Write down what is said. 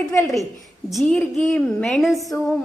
ಇದ್ವಲ್ರಿ, ಜೀರಿಗೆ, ಮೆಣಸು.